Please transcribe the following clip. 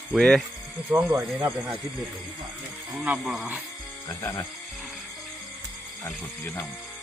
เว้ย 200นี่นับไป50 เมตรเลย ผมนับบ่ครับ ไปได้ไหม อันคนยืนทำ